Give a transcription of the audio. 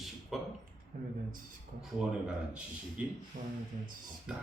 지식과 하나님에 대한 지식과 구원에 관한 지식이 구원에 대한 지식이 없다.